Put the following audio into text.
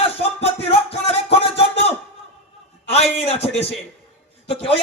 সম্পত্তি রক্ষণাবেক্ষণের জন্য আইন আছে দেশে। তো ওই